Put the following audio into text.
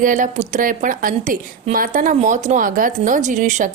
ગયેલા પુત્રએ પણ અંતે માતાના મોતનો આઘાત ન જીરવી શકતા.